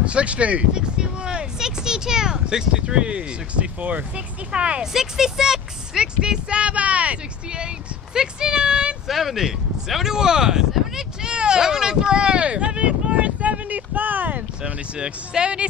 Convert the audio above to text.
60. 61. 62. 63. 64. 65. 66. 67. 68. 69. 70. 71. 72. 73. 74. 75. 76. 76.